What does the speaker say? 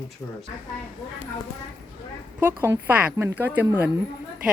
Tourist. พวกของฝากมันก็จะเหมือนแ